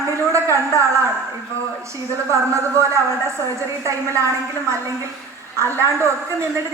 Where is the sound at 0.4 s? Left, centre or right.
Right.